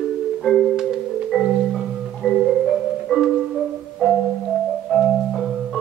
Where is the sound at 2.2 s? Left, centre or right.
Centre.